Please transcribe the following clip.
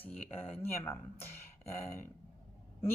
Nie mam.